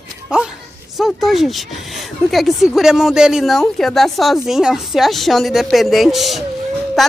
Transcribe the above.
Ó, soltou, gente. Não quer que segure a mão dele, não. Quer andar sozinho, ó, se achando independente. Tá.